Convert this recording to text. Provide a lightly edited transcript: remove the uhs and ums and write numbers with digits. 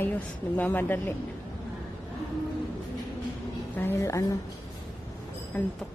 Ayos, nagmamadali. Dahil ano, antok.